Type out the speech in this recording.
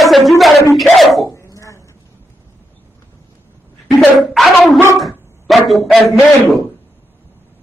Said you got to be careful. Because I don't look like as man look.